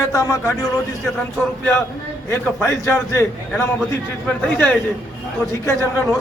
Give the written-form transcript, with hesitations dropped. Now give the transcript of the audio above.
મહેતામાં cardiologist છે, 300 રૂપિયા એક ફાઇલ ચાર્જ છે, એનામાં બધી ટ્રીટમેન્ટ થઈ જાય છે. તો જીકે જનરલ.